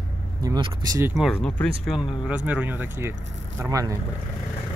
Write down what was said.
Немножко посидеть можно. Но, в принципе, он, размер у него такие нормальные.